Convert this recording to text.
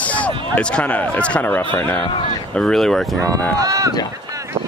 It's kind of rough right now. I'm really working on it. Yeah.